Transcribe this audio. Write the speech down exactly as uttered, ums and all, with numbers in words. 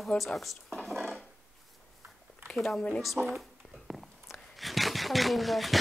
Holzaxt. Okay, da haben wir nichts mehr. Dann gehen wir.